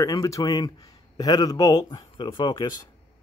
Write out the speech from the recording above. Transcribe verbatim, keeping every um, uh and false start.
In between the head of the bolt, if it'll focus,